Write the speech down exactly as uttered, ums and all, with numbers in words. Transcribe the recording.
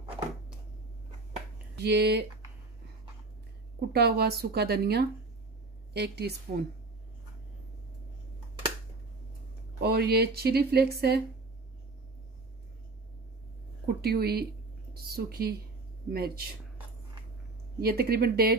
ये कुटा हुआ सूखा धनिया एक टीस्पून, और ये चिली फ्लेक्स है, कुटी हुई सूखी मिर्च, ये तकरीबन डेढ़।